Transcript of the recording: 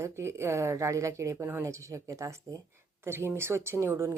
की डाळीला किडे पण होण्याची शक्यता असते. तर ही मी स्वच्छ निवडून.